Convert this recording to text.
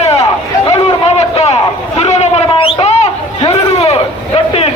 வேலூர் மாவட்டம், திருவண்ணாமலை மாவட்டம் எருதூர் கட்டி.